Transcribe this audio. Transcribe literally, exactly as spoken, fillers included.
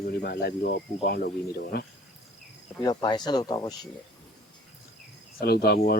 မျိုးတွေမှာလိုက်ပြီးတော့ပူးပေါင်းလုပ်ပေးနေတယ်ပေါ့နော် ပြီးတော့ဘာဆက်လုပ်သွားဖို့ရှိလဲ။ ဆက်လုပ်သွားဖို့။